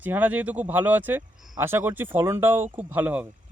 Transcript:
চেহারা যেহেতু খুব ভালো আছে, আশা করছি ফলনটাও খুব ভালো হবে।